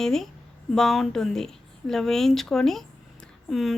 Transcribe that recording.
ఇది బాగుంటుంది. ఇలా వేయించుకొని.